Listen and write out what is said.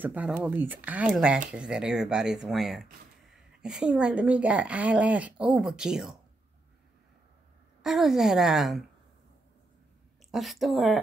About all these eyelashes that everybody's wearing. It seems like to me got eyelash overkill. I was at a store.